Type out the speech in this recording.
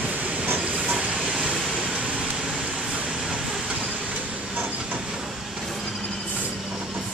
(no speech)